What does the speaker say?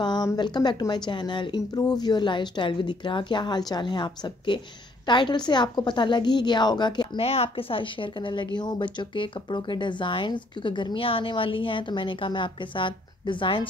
Welcome back to my channel improve your lifestyle with Iqra. क्या हाल चाल है आप सबके? टाइटल से आपको पता लग ही गया होगा कि मैं आपके साथ शेयर करने लगी हूँ बच्चों के कपड़ों के डिज़ाइन, क्योंकि गर्मियाँ आने वाली हैं तो मैंने कहा मैं आपके साथ डिज़ाइन।